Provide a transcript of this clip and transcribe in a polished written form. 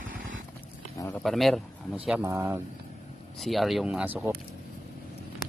Mga kaparmer, ano siya, mag CR yung aso ko.